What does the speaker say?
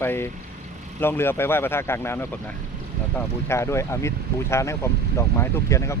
ไป ล่องเรือไปไหว้พระธาตุกลางน้ำนะครับผมนะแล้วก็บูชาด้วยอามิสบูชานะครับผมดอกไม้ธูปเทียนนะครับ